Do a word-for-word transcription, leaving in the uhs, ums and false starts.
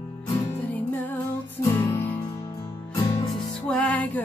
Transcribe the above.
That he melts me with his swagger.